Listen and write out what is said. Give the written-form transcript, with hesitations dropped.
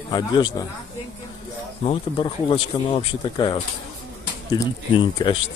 Одежда. Ну, эта барахолочка, она вообще такая вот элитненькая, что.